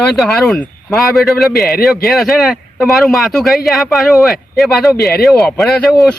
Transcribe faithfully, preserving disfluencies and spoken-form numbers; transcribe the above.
હોય તો સારું ને. મારા બેટો પેલો બેરીઓ ઘેર હશે ને તો મારું માથું ખાઈ જાય પાછો હોય. એ પાછો બેરીઓ વાપરે છે ઓછું.